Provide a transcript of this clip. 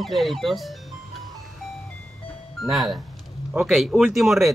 Créditos. Nada. Ok, último reto.